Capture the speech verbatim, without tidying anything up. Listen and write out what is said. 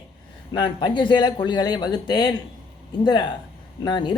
நான் பஞ்சசீல கொள்கைகளை வகுத்தேன். இந்திரா, நான்.